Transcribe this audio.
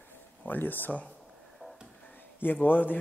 Olha só. E agora deixa